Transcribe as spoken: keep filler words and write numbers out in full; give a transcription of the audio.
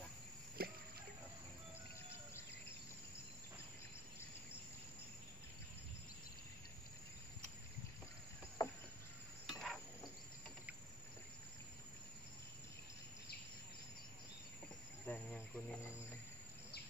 Dan yang kuning.